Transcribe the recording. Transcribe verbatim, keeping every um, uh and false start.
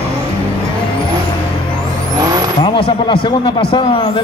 Vamos a por la segunda pasada de